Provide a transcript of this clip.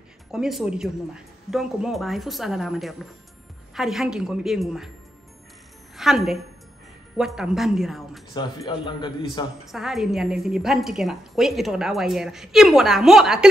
Ko min soodi jonnu ma. Donc mooɓa hay fus alanaama nder ɗo. Hari hankin ko mi ɓeyngu ma. Hannde wattan bandiraawo ma. Sa fi Allah an kadi Isa. Sa haali innde an nden si mi bantike ma, ko yeƴƴitoɗa wa yeela. Immoɗa, mooɓa.